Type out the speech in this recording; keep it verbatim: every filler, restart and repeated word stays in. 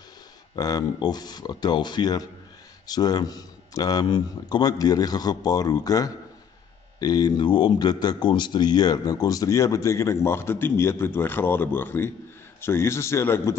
Um, of te halveer. So um, kom ek leer jou gou-gou 'n paar hoeke en hoe om dit te konstrueer. Nou konstrueer beteken ek mag dit nie meet met my gradeboog nie. So hier sê hulle ek moet